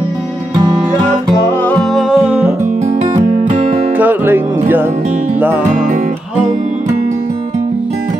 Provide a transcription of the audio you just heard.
一下，卻令人難堪。